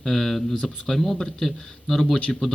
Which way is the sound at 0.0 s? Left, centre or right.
Centre.